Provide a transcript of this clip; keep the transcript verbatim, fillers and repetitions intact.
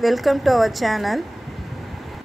Welcome to our channel.